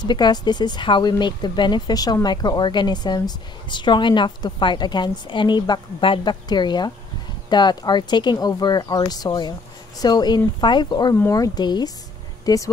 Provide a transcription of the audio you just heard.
Because this is how we make the beneficial microorganisms strong enough to fight against any bad bacteria that are taking over our soil. So in 5 or more days, this